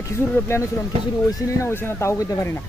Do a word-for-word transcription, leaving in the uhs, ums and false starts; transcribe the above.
খিচুড়ির প্ল্যান হয়েছিল, খিচুড়ি হইছে না হইছে না তাও কইতে পারি না।